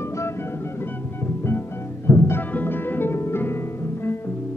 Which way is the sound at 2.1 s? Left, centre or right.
Left.